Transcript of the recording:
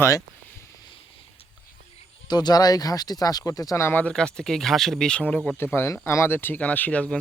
হয়। তো যারা এই ঘাসটি চাষ করতে চান আমাদের কাছ থেকে এই ঘাসের বীজ সংগ্রহ করতে পারেন। আমাদের ঠিকানা সিরাজগঞ্জ।